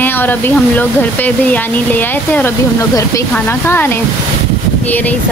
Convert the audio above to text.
और अभी हम लोग घर पे बिरयानी ले आए थे और अभी हम लोग घर पे ही खाना खा रहे हैं। ये रही।